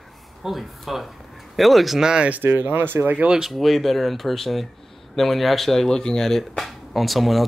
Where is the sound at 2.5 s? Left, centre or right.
Right.